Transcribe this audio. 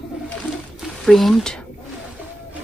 Print.